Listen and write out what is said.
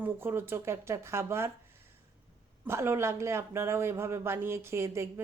মুখরোচক একটা খাবার। ভালো লাগলে আপনারাও এভাবে বানিয়ে খেয়ে দেখবেন।